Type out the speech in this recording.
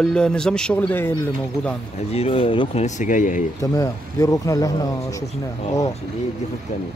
النظام الشغل ده إيه اللي موجود عندك؟ دي ركنه لسه جاية اهي. تمام، دي الركنه اللي إحنا شفناها. دي خط ثانية.